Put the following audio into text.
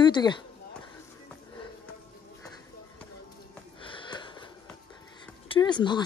ཡོད་དུ་གི། ཊུ་རི་སི་མང་།